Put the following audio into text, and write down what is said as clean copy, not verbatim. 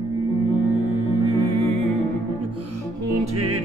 Und die